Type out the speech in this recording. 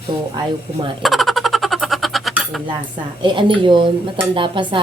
To, ayaw kumain. May lasa. Eh ano yon, matanda pa sa